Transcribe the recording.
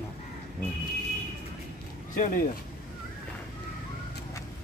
चलिए।